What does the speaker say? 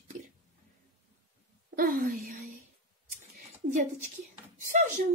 Ай-яй. Деточки, все же.